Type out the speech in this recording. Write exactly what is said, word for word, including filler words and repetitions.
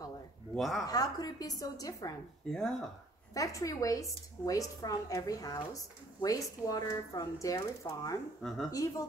Color. Wow. How could it be so different? Yeah. Factory waste, waste from every house, wastewater from dairy farm, Uh-huh. evil.